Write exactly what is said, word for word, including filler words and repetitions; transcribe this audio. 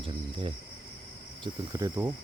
점인데, 어쨌든 그래도.